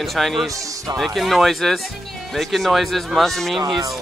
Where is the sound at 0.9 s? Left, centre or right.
Centre.